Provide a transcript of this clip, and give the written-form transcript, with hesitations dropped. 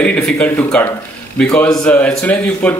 Very difficult to cut because as soon as you put